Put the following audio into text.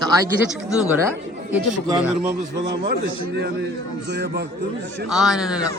Ay gece çıktığına göre gece bakılıyor. Işıklandırmamız falan var da şimdi yani uzaya baktığımız için. Aynen öyle.